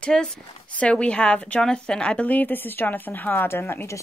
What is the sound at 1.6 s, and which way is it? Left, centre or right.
Speech, centre.